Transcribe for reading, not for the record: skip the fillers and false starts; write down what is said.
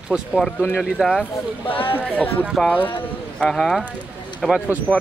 Voor sport doen jullie daar? Voetbal. Of voetbal? Aha. En wat voor sport?